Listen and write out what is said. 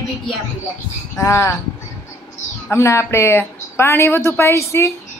હા, હમણાં આપણે પાણી વધુ પાઈશી.